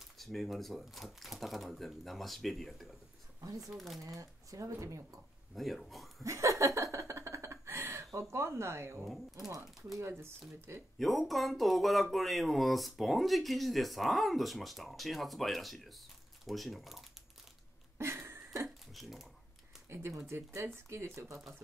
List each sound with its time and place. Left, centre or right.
0.2 s speech: centre
3.3 s speech: right
3.7 s speech: centre
4.2 s speech: right
5.5 s speech: centre
6.2 s a sound: right
8.2 s speech: right
9.0 s speech: centre
9.9 s speech: right
11.0 s speech: centre
17.9 s a sound: right
18.9 s speech: centre
19.9 s speech: right